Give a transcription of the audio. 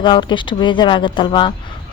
ಅವ್ರಿಗೆ ಎಷ್ಟು ಬೇಜಾರಾಗುತ್ತಲ್ವಾ.